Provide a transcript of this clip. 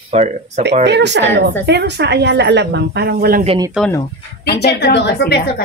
Sa Far Pero sa ano, pero sa Ayala Alabang parang walang ganito, no? Teacher ka doon, professor ka.